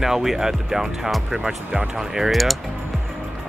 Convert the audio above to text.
Now we at the downtown, pretty much the downtown area.